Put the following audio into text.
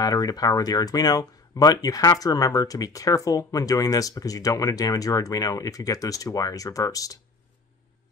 Battery to power the Arduino, but you have to remember to be careful when doing this because you don't want to damage your Arduino if you get those two wires reversed.